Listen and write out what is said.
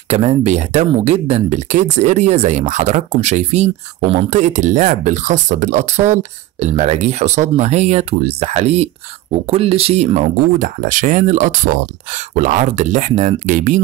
كمان بيهتموا جدا بال kids area زي ما حضراتكم شايفين، ومنطقة اللعب الخاصة بالأطفال، المراجيح قصادنا هيت والزحاليق وكل شيء موجود علشان الأطفال. والعرض اللي إحنا جايبينه.